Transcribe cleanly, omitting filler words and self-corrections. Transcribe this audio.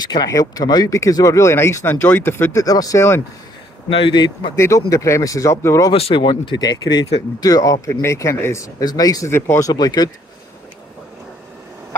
Kind of helped them out because they were really nice and I enjoyed the food that they were selling. Now they'd opened the premises up, they were obviously wanting to decorate it and do it up and make it as nice as they possibly could.